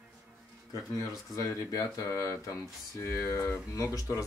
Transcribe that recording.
Как мне рассказали ребята, там все много что.